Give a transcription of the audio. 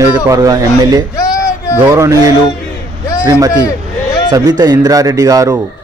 నియోజకవర్గ ఎమ్మెల్యే గౌరవనీయులు శ్రీమతి సబితా ఇంద్రారెడ్డి గారు.